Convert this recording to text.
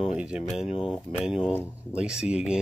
EJ Manuel, Manuel Lacey again.